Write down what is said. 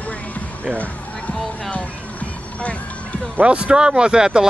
Yeah. Like all hell. All right. So. Well, Storm was at the